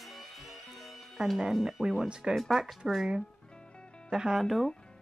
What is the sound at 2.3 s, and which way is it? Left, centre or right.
Speech, centre.